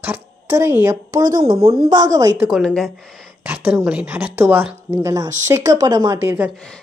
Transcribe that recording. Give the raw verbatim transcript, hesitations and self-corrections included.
கர்த்தரை எப்பொழுதும் உங்கள் முன்பாக வைத்து கொள்ளுங்க. கர்த்தர் உங்களை நடத்துவார். நீங்கள் அசைக்கப்பட மாட்டீர்கள்.